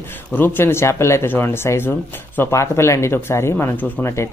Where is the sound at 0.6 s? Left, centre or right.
Left.